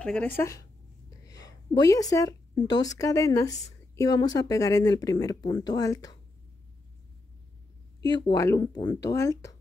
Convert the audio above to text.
Regresar. Voy a hacer dos cadenas y vamos a pegar en el primer punto alto. Igual un punto alto.